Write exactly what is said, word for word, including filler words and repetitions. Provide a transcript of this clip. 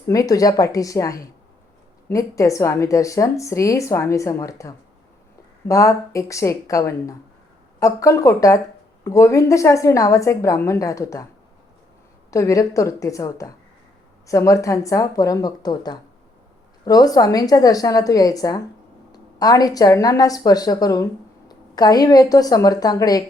मी तुझ्या पाठीशी आहे. नित्य स्वामी दर्शन. श्री स्वामी समर्थ. भाग एकशे एक्कावन्न. अक्कलकोटात गोविंदशास्त्री नावाचा एक ब्राह्मण राहत होता. तो विरक्त वृत्तीचा होता. समर्थांचा परमभक्त होता. रोज स्वामींच्या दर्शनाला तो यायचा आणि चरणांना स्पर्श करून काही वेळ तो समर्थांकडे.